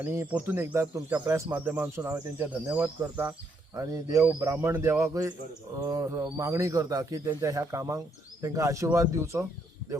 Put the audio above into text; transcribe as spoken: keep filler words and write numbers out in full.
आनी परतून एकदा तुमच्या प्रेस माध्यमांसून हांव तेंचे धन्यवाद करता आनी देव ब्राह्मण देवाकूय अ, मागणी करता की तेंच्या ह्या कामाक तांकां आशिर्वाद दिवचो. देव.